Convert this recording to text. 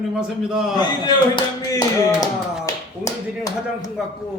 마세입니다. 이재호 회장님. 자, 오늘 드리는 화장품 갖고.